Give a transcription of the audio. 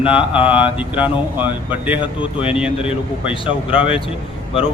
એમના દીકરાનો બર્થડે હતો, તો એની અંદર એ લોકો પૈસા ઉઘરાવે છે, બરોબર.